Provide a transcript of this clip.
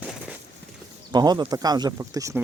Погода така вже фактично.